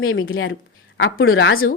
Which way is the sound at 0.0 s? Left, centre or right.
Left.